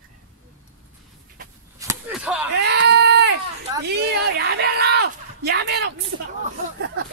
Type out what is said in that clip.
いいよ、やめろやめろ。